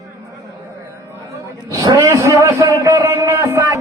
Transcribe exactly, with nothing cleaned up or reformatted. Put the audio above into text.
Shri ಶಿವಶಂಕರಣ್ಣ.